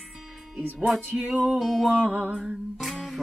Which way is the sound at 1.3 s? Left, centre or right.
Centre.